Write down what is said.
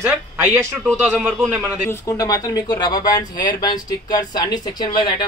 Sir. Highest 2000 వరకు ఉన్నాయి మన దగ్గర. చూసుకుంటే మాత్రం మీకు rubber bands, hair bands, stickers అన్ని section wise item.